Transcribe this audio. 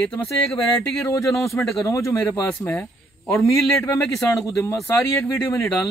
तो मैं से एक वैरायटी की रोज अनाउंसमेंट करूंगा जो मेरे पास में है, और मील रेट पे मैं किसान को दूंगा, सारी एक वीडियो में नहीं डालनी।